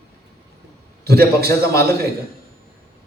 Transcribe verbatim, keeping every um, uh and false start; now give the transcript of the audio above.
तू त्या पक्षाचा मालक आहे का?